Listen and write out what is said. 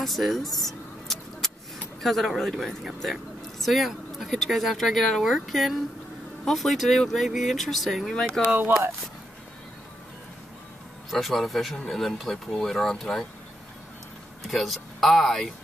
Classes because I don't really do anything up there. So yeah, I'll catch you guys after I get out of work, and hopefully today will be interesting. We might go what? Freshwater fishing and then play pool later on tonight. Because I